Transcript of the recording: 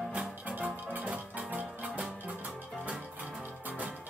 (no speech)